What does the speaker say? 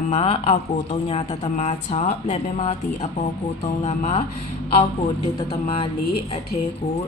မအောက်ကို3.6လှည့်ပင်မသည်အပေါ်ကို3လက်မအောက်ကို1.4အထဲကို။